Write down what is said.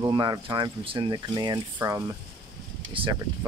Amount of time from sending the command from a separate device.